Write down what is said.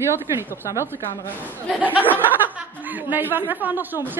Die had ik er niet op staan, wel op de camera. Nee, wacht even andersom.